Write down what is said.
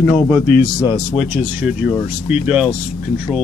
Know about these switches should your SpeedDial control